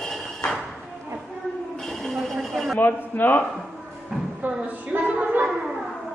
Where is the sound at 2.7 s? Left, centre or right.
Left.